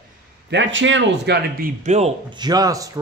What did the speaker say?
That channel's got to be built just